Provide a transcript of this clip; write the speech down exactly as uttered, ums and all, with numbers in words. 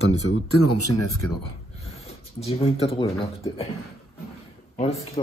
たんですよ。売ってるのかもしれないですけど、自分行ったところはなくて。あれ好きだ。